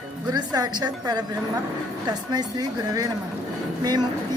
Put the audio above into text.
గురు సాక్షాత్ పరబ్రహ్మ తస్మై శ్రీ గురవే నమః. మేము.